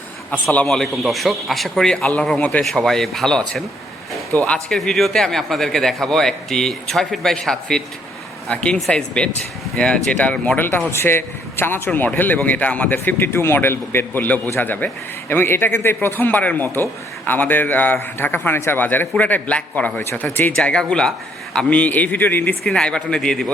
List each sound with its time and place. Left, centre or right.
0.7 s a man's voice: centre
4.3 s a man's voice: left
4.8 s a man's voice: centre; by 10.6 s left
10.9 s a man's voice: left
20.7 s a man's voice: centre; by 22.5 s left
22.6 s a man's voice: centre